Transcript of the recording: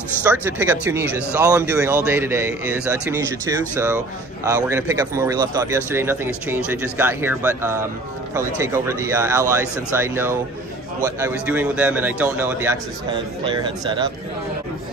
Start to pick up Tunisia. This is all I'm doing all day today is Tunisia 2, so we're going to pick up from where we left off yesterday. Nothing has changed. I just got here, but probably take over the Allies since I know what I was doing with them and I don't know what the Axis player had set up.